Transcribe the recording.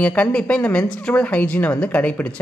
நீங்கள் கண்டிப்பாக இந்த மென்ஸ்ட்ருவல் ஹைஜீனை வந்து கடைபிடிச்சு.